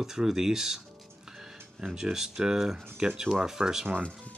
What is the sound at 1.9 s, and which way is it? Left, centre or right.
Speech, centre.